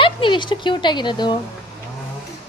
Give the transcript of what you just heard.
ಯಾಕೆ ನೀವು ಇಷ್ಟು ಕ್ಯೂಟ್ ಆಗಿರೋದು?